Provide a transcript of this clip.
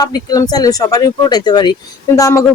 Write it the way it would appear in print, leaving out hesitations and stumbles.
Public কিলাম চাইলে সবারই উপরে উঠাইতে পারি, কিন্তু আমাকে।